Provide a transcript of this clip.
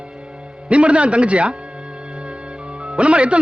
நீ மட்டும் தான் தங்கச்சியா? உன்ன மாதிரி எத்தனை